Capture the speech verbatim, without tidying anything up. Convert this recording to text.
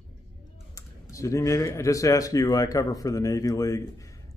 So, Dean, maybe I just ask you, I cover for the Navy League.